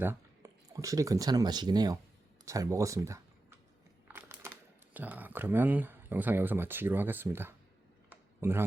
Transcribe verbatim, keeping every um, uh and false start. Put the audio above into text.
확실히 괜찮은 맛이긴 해요. 잘 먹었습니다. 자, 그러면 영상 여기서 마치기로 하겠습니다. 오늘.